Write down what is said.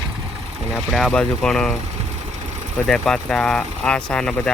અને આપણે આ બાજુ પણ બધા પાથરા આ સાના બધા.